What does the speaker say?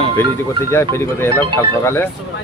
ফেরিতে করতে যাই, ফেরি করতে এলাম কাল সকালে।